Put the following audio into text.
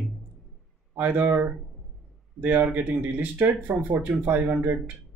Either they are getting delisted from Fortune 500.